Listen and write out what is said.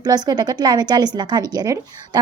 Plus કરીએ તો કેટલા આવે? 40 લાખ આવી ગયા. રેડી? તો.